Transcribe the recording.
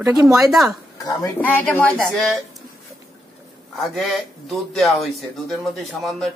ওটা কি ময়দা? খামির হ্যাঁ, এটা ময়দা। আগে দুধ দেওয়া হয়েছে, দুধের মধ্যে সামান্য।